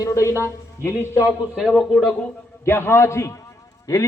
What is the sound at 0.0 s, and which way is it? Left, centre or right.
A man's voice, left.